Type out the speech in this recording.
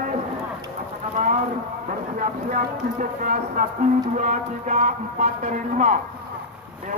Apa kabar? Bersiap-siap untuk kelas 1, 2, 3, 4, dan 5.